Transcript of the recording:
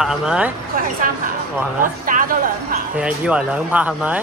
係咪？佢係三拍。哦，係咩？我打咗兩拍。其實以為兩拍係咪？